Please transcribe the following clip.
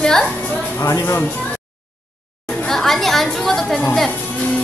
아니면 아니, 안 죽어도 되는데.